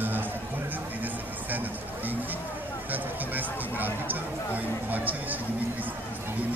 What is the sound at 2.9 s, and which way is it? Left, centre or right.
Speech, right.